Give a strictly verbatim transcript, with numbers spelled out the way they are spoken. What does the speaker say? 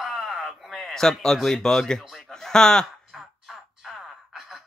Sup, ugly bug? Ha!